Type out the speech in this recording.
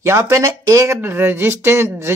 यहाँ पे ना एक रेजिस्टेंस।